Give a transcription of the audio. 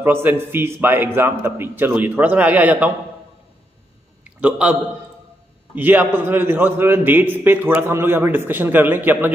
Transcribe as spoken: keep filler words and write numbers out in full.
Process and fees by Exam Tapri. चलो जी, थोड़ा सा मैं आगे आ जाता हूँ। तो अब ये आपको सबसे पहले दिखाऊँ, सबसे पहले डेट्स पे थोड़ा सा हम लोग यहाँ पे डिस्कशन कर लें कि अपना।